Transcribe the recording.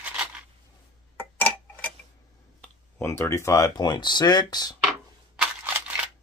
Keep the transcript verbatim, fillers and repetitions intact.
one thirty-five point six.